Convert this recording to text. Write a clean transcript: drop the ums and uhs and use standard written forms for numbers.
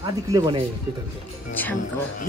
आधी किलो बनायो चिकनको। छ्याङ्ग।